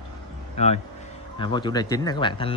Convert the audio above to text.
Rồi, vô chủ đề chính này các bạn. Thanh.